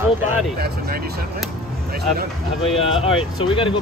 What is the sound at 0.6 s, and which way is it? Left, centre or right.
Speech, right.